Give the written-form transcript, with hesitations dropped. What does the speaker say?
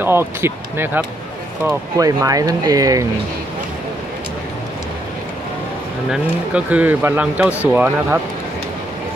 ออคิดนะครับ ก็กล้วยไม้นั่นเอง อันนั้นก็คือบัลลังก์เจ้าสัวนะครับ